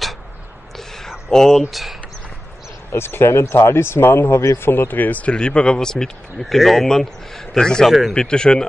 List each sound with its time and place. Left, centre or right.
0.7 s a sound: centre
1.3 s speech: centre
1.6 s speech: centre
2.9 s speech: left
5.3 s speech: centre
6.3 s speech: centre